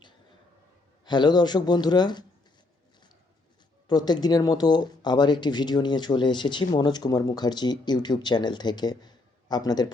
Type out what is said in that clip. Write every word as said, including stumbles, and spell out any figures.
Hello দর্শক বন্ধুরা, প্রত্যেক দিনের মতো আবার একটি ভিডিও নিয়ে চলে এসেছি মনোজ কুমার মুখার্জি ইউটিউব চ্যানেল থেকে। আপনাদের।